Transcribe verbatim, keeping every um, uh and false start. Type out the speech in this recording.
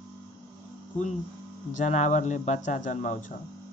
कुन जनावरले बच्चा जन्माउँछ?